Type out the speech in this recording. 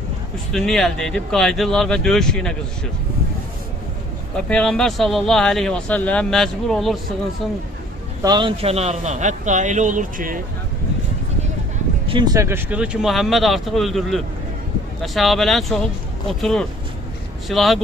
Üstünlük əldə edib qayıdırlar və döyüş yenə qızışır. Və Peyğəmbər sallallahu əleyhi və səlləm məcbur olur sığınsın dağın kənarına. Hətta elə olur ki, kimsə qışqırır ki, Muhammed artıq öldürülüb və səhabələrin çoxu oturur, silahı.